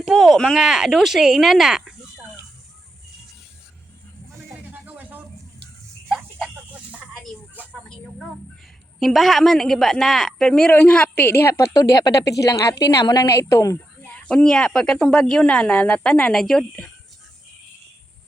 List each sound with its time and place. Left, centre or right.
0.0 s a sound: centre
0.3 s a woman's voice: centre
4.7 s a sound: centre
7.6 s a sound: right
9.0 s a woman's voice: centre
11.1 s a woman's voice: left
11.7 s speech: left
13.3 s speech: left
14.1 s a woman's voice: centre